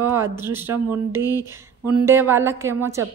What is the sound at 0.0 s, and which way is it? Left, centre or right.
A woman's voice, centre.